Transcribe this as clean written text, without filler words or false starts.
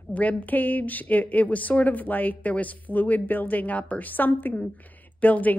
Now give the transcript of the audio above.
rib cage. It was sort of like there was fluid building up or something building.